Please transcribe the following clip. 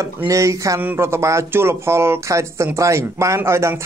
នាយខណ្ឌរដ្ឋបាលជលផលខេត្តស្ទឹងត្រែងបានឲ្យដឹង។